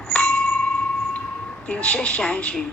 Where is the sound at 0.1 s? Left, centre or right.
Centre.